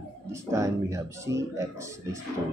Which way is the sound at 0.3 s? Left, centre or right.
Centre.